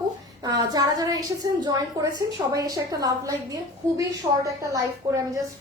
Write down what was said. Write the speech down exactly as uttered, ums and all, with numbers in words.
আহ, যারা যারা এসেছেন, জয়েন করেছেন, সবাই এসে একটা লাভ লাইক দিয়ে। খুবই শর্ট একটা লাইভ করে আমি জাস্ট।